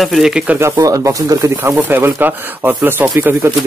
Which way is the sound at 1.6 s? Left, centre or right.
Right.